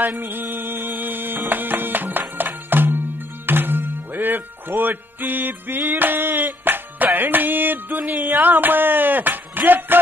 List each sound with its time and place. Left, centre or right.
0.2 s music: right